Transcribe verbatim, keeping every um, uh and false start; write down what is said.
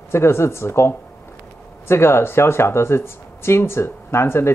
这个是子宫，这个小小的是精子，男生的。